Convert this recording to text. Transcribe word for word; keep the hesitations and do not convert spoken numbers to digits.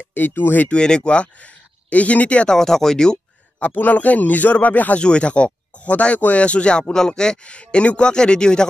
এইটো সেইটো এনেকুৱা। এইখিনিতে এটা কথা কৈ দিওঁ, আপোনালোকে নিজৰ বাবে সাজু হৈ থাকক। সদায় কৈ আছোঁ যে আপোনালোকে এনেকুৱাকৈ ৰেডি হৈ থাকক।